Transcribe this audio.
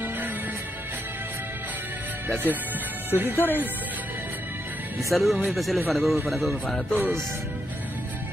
Gracias, suscriptores. Y saludos muy especiales para todos, para todos, para todos.